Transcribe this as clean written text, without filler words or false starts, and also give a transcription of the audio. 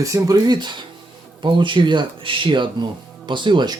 Всім привіт! Получив я ще одну посилочку.